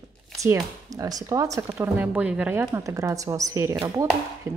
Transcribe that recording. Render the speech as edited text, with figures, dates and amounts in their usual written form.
Те ситуации, которые наиболее вероятно отыграются в сфере работы,